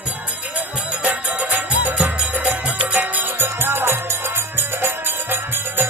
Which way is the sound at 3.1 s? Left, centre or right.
Right.